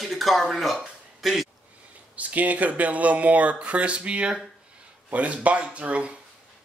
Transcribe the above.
Get to carving it up. Peace. Skin could have been a little more crispier, but it's bite through.